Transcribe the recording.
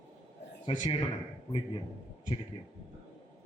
ശശിയേട്ടനെ വിളിക്കുക, ക്ഷണിക്കുക.